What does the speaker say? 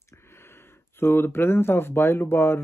So the presence of bilobar